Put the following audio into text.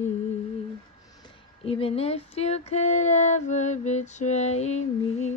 Even if you could ever betray me.